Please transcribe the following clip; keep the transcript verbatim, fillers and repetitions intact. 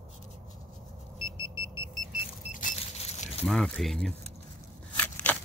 That's my opinion.